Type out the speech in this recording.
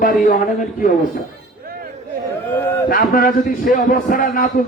বাড়ি অনেকের কি অবস্থা? আপনারা যদি সে অবস্থাটা না।